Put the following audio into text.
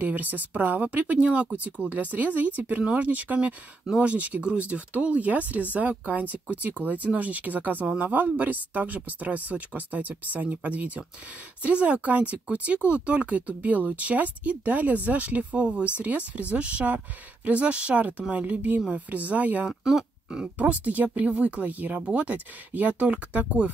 Реверсе справа, приподняла кутикулу для среза и теперь ножничками, ножнички груздев тул, я срезаю кантик кутикулы. Эти ножнички заказывала на Wildberries, также постараюсь ссылочку оставить в описании под видео. Срезаю кантик кутикулу, только эту белую часть, и далее зашлифовываю срез фрезой шар. Фреза шар — это моя любимая фреза, просто я привыкла ей работать, я только такой